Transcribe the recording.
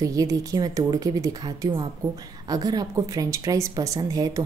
तो ये देखिए, मैं तोड़ के भी दिखाती हूँ आपको। अगर आपको फ्रेंच फ्राइज़ पसंद है तो।